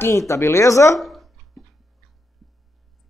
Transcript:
Quinta, beleza?